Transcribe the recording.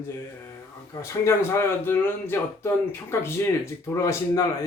이제 아까 상장사들은 이제 어떤 평가 기준을, 즉 돌아가신 날.